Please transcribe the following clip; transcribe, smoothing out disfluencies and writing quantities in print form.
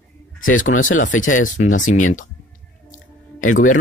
Se desconoce la fecha de su nacimiento. El gobierno.